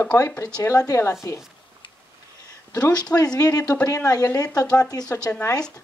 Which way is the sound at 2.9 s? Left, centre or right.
Left.